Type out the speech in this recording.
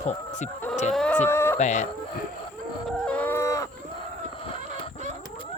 16 17 18.